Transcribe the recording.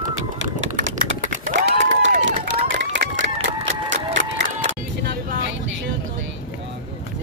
Sinabi ba ako sa'yo, tol?